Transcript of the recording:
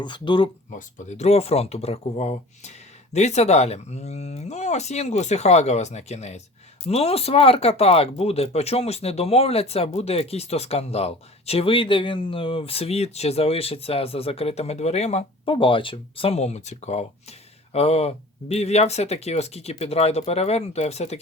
Господи, другого фронту бракувало. Дивіться далі. Ну, ось Інгус і Хагалас на кінець. Ну, сварка так, буде, по чомусь не домовляться, буде якийсь то скандал. Чи вийде він в світ, чи залишиться за закритими дверима, побачимо. Самому цікаво. Я все-таки, оскільки під Райдо перевернуто, я все-таки.